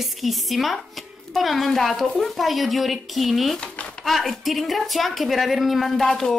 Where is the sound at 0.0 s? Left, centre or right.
Centre.